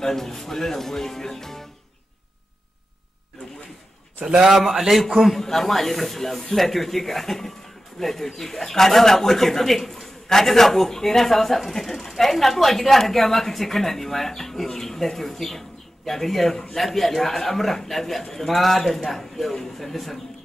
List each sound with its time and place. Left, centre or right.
0.0 s a woman's voice: centre
4.2 s a man's voice: right
4.6 s a man's voice: centre
5.3 s a woman's voice: centre